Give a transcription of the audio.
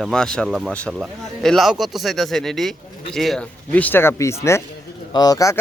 মাশাল্লাহ মাশাল্লাহ। এই লাউ কত চাইতেছেন এডি? 20 টাকা পিস নে? ও কাকা।